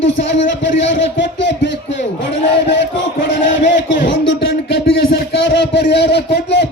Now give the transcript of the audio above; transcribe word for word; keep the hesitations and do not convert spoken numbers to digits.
ಸಾವಿರ ಪರಿಹಾರ ಕೊಡ್ಲೇಬೇಕು. ಕೊಡಲೇಬೇಕು, ಕೊಡಲೇಬೇಕು. ಒಂದು ಟನ್ ಕಬ್ಬಿಗೆ ಸರ್ಕಾರ ಪರಿಹಾರ ಕೊಡ್ಲೇ.